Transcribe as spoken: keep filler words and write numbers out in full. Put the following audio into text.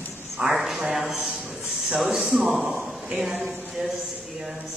Our class was so small, and this is.